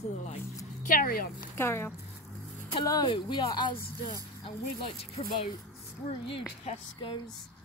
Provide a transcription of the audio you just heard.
To the light. Carry on. Carry on. Hello, we are Asda, and we'd like to promote, screw you, Tesco's.